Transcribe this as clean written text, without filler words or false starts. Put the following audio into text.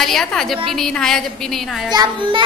लिया था, जब भी नहीं नहाया, जब भी नहीं नहाया। जब मैं।